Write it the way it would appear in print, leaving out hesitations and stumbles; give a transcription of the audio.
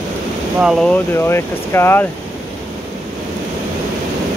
Malo ovdje ove kaskade.